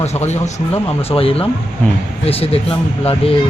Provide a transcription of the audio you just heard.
সকালে যখন শুনলাম, আমরা সবাই এলাম, এসে দেখলাম ব্লাডে।